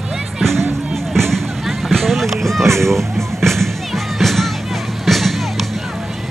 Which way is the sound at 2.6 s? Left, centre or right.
Right.